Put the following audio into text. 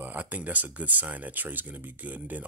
I think that's a good sign that Trae's going to be good. And then